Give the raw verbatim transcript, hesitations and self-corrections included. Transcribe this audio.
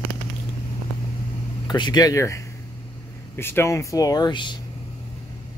Of course, you get your, your stone floors.